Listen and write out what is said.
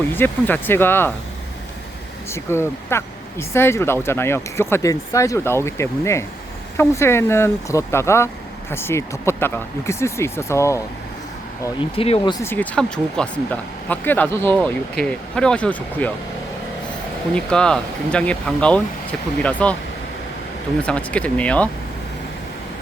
이 제품 자체가 지금 딱 이 사이즈로 나오잖아요. 규격화된 사이즈로 나오기 때문에 평소에는 걷었다가 다시 덮었다가 이렇게 쓸 수 있어서 인테리어용으로 쓰시기 참 좋을 것 같습니다. 밖에 나서서 이렇게 활용하셔도 좋고요. 보니까 굉장히 반가운 제품이라서 동영상을 찍게 됐네요.